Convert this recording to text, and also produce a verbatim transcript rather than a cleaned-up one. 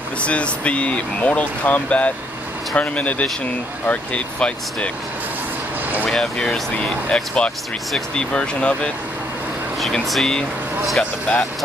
This is the Mortal Kombat Tournament Edition Arcade Fight Stick. What we have here is the Xbox three sixty version of it. As you can see, it's got the bat